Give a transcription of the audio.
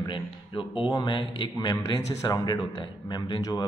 जो ओवम है एक मेम्ब्रेन से सराउंडेड होता है। मेम्ब्रेन जो